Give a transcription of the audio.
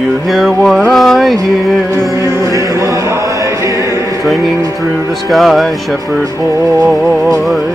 You hear what I hear? Do you hear what I hear? Ringing through the sky, shepherd boy.